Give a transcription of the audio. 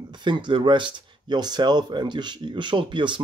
Think the rest yourself, and you should be a